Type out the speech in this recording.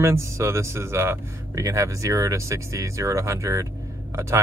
So this is where you can have a 0 to 60, 0 to 100 time.